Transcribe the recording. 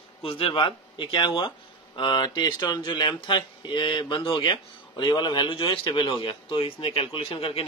कुछ देर बाद ये क्या हुआ, टेस्ट ऑन जो लैम्प था ये बंद हो गया और ये वाला वैल्यू जो है स्टेबल हो गया। तो इसने कैलकुलेशन करके।